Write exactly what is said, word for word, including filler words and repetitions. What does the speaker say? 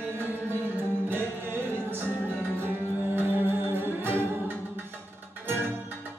Etmiyor.